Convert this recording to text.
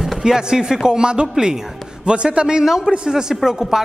E assim ficou uma duplinha. Você também não precisa se preocupar.